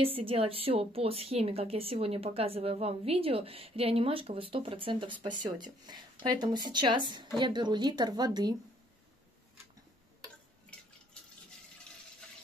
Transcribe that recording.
Если делать все по схеме, как я сегодня показываю вам в видео, реанимашку вы 100% спасете. Поэтому сейчас я беру литр воды.